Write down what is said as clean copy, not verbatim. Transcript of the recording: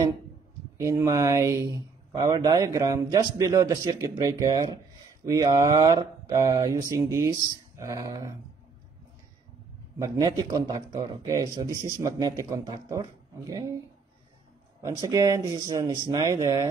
In my power diagram, just below the circuit breaker, we are using this magnetic contactor. Okay, so this is magnetic contactor. Okay, once again, this is an Schneider.